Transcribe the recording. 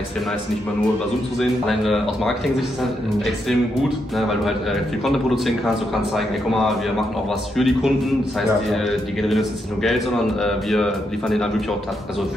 Extrem nice, nicht mal nur über Zoom zu sehen. Alleine aus Marketing-Sicht ist es halt extrem gut, ne, weil du halt viel Content produzieren kannst. Du kannst zeigen, hey, guck mal, wir machen auch was für die Kunden. Das heißt, die generieren uns jetzt nicht nur Geld, sondern wir liefern denen dann wirklich auch, also